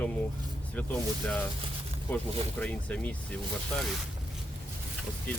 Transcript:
Цьому святому для кожного українця місці у Варшаві, оскільки